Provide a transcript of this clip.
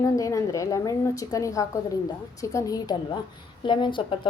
ಇನ್ನೊಂದು ಏನಂದರೆ, ಲೆಮನ್ನು ಚಿಕನಿಗೆ ಹಾಕೋದ್ರಿಂದ ಚಿಕನ್ ಹೀಟ್ ಅಲ್ವಾ, ಲೆಮನ್ ಸ್ವಲ್ಪ.